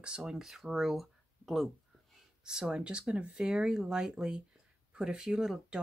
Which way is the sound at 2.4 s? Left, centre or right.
Centre.